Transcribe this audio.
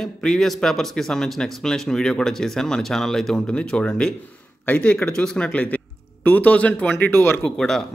Previous పేపర్స్కి సంబంధించిన explanation video కూడా చేశాను, మన ఛానల్లో అయితే ఉంటుంది, చూడండి. అయితే ఇక్కడ చూసుకున్నట్లయితే 2022 వరకు కూడా.